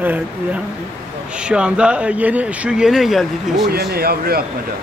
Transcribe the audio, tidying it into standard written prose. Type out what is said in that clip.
Evet, yani şu anda yeni geldi diyorsunuz. Bu yeni yavru atmaca.